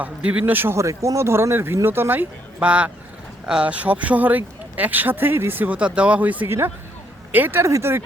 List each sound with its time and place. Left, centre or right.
0.0 s speech: centre
7.6 s speech: right